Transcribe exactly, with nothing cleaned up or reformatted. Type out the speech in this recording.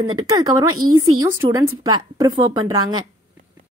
இருந்துட்டு இருக்கு. அதுக்கப்புறமா இசியும் ஸ்டூடெண்ட்ஸ் ப்ரிஃபர் பண்ணுறாங்க.